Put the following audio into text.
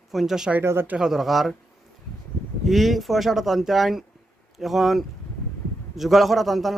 50-60 হাজার টাকা দরকার। ই পয়সাটা তান তাইন এখন জোগাড় করা তান তান।